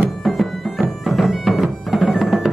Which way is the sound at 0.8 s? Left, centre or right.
Centre.